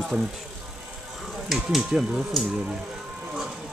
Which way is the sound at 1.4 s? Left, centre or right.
Centre.